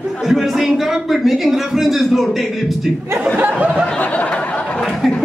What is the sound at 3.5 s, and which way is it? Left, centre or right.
Speech, centre.